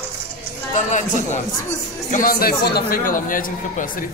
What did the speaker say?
Донатина. Команда айфонов выиграла, у меня 1 хп. Смотри.